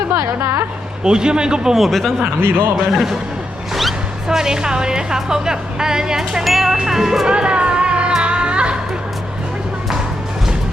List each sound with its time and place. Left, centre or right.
1.0 s a man's voice: centre
1.7 s speech: centre
2.4 s a man's voice: right
2.7 s a woman's voice: centre
4.3 s a woman's voice: centre
7.3 s music: right